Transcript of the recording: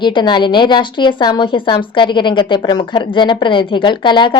വൈകിട്ട് 4-ന് രാഷ്ട്രീയ, സാമൂഹ്യ, സാംസ്കാരിക രംഗത്തെ പ്രമുഖർ, ജനപ്രതിനിധികൾ, കലാകാ.